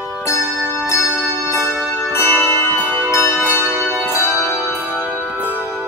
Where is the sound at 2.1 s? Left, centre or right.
Left.